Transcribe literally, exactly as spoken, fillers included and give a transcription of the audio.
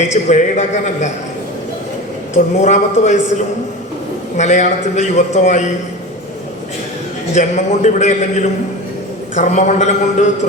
പ്രത്യേകിച്ച് പിഴ ഈടാക്കാനല്ല, തൊണ്ണൂറാമത്തെ വയസ്സിലും മലയാളത്തിന്റെ യുവത്വമായി ജന്മം കൊണ്ട് ഇവിടെയല്ലെങ്കിലും കർമ്മമണ്ഡലം കൊണ്ട്.